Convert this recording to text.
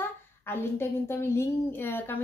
আর লিঙ্কটা কিন্তু আমি লিঙ্ক।